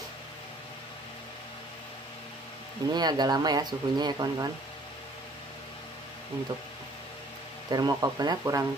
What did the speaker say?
Ini agak lama ya suhunya ya kawan-kawan. Untuk termokopelnya kurang